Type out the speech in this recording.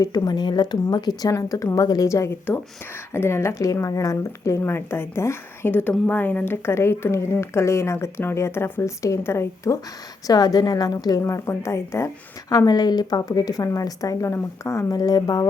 ಬಿಟ್ಟು ಮನೆಯೆಲ್ಲ ತುಂಬ, ಕಿಚನ್ ಅಂತೂ ತುಂಬ ಗಲೀಜಾಗಿತ್ತು. ಅದನ್ನೆಲ್ಲ ಕ್ಲೀನ್ ಮಾಡೋಣ ಅಂದ್ಬಿಟ್ಟು ಕ್ಲೀನ್ ಮಾಡ್ತಾಯಿದ್ದೆ. ಇದು ತುಂಬ ಏನಂದರೆ ಕರೆ ಇತ್ತು, ನೀರಿನ ಕಲೆ ಏನಾಗುತ್ತೆ ನೋಡಿ, ಆ ಥರ ಫುಲ್ ಸ್ಟೇನ್ ಥರ ಇತ್ತು. ಸೊ ಅದನ್ನೆಲ್ಲನೂ ಕ್ಲೀನ್ ಮಾಡ್ಕೊತಾ ಇದ್ದೆ. ಆಮೇಲೆ ಇಲ್ಲಿ ಪಾಪುಗೆ ಟಿಫನ್ ಮಾಡಿಸ್ತಾ ಇದ್ಲು ನಮ್ಮಕ್ಕ. ಆಮೇಲೆ ಭಾವ.